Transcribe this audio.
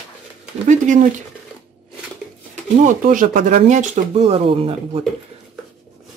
Выдвинуть, но тоже подровнять, чтобы было ровно. Вот.